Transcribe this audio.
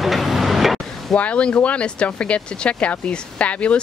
While in Gowanus, don't forget to check out these fabulous